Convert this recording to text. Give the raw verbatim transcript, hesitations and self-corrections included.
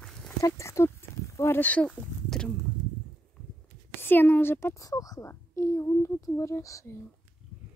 Трактор тут ворошил утром. Сено уже подсохло, и он тут ворошил.